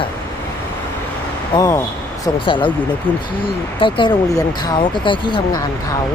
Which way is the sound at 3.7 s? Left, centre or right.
Left.